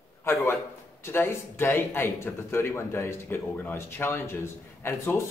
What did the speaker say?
Hi everyone, today's day 8 of the 31 Days to Get Organised challenges, and it's also